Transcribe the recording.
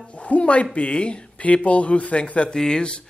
Who might be people who think that these